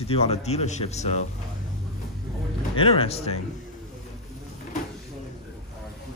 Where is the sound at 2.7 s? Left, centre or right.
Centre.